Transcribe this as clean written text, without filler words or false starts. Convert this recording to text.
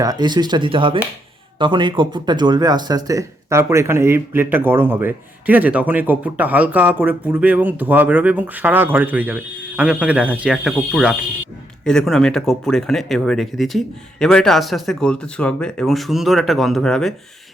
এই সুইচটা দিতে হবে, তখন এই কর্পূরটা জ্বলবে আস্তে আস্তে। তারপর এখানে এই প্লেটটা গরম হবে, ঠিক আছে? তখন এই কর্পূরটা হালকা করে পুড়বে এবং ধোঁয়া বেরোবে এবং সারা ঘরে ছড়িয়ে যাবে। আমি আপনাকে দেখাচ্ছি, একটা কর্পূর রাখি। এই দেখুন, আমি একটা কর্পূর এখানে এভাবে রেখে দিয়েছি। এবার এটা আস্তে আস্তে গলতে থাকবে এবং সুন্দর একটা গন্ধ বেরাবে।